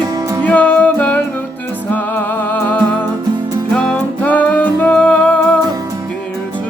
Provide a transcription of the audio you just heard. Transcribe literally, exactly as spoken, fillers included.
날 붙드사 평탄한 길.